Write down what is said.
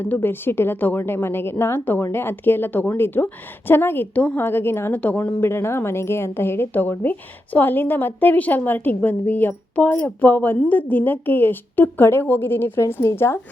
ಬಂದು ಬೆಡ್ಶೀಟ್ ಎಲ್ಲ ತೊಗೊಂಡೆ ಮನೆಗೆ. ನಾನು ತೊಗೊಂಡೆ, ಅದಕ್ಕೆ ಎಲ್ಲ ತೊಗೊಂಡಿದ್ರು, ಚೆನ್ನಾಗಿತ್ತು. ಹಾಗಾಗಿ ನಾನು ತೊಗೊಂಡ್ಬಿಡೋಣ ಮನೆಗೆ ಅಂತ ಹೇಳಿ ತೊಗೊಂಡ್ವಿ. ಸೊ ಅಲ್ಲಿಂದ ಮತ್ತೆ ವಿಶಾಲ್ ಮಾರ್ಟಿಗೆ ಬಂದ್ವಿ. ಯಪ್ಪ ಯಪ್ಪ, ಒಂದು ದಿನಕ್ಕೆ ಎಷ್ಟು ಕಡೆ ಹೋಗಿದ್ದೀನಿ ಫ್ರೆಂಡ್ಸ್, ನಿಜ.